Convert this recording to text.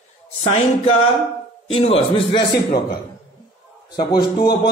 Sine का inverse means reciprocal, suppose 2 upon.